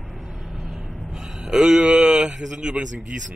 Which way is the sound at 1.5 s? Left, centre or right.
Centre.